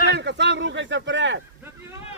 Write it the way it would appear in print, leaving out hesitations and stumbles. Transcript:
Сам рухайся вперед!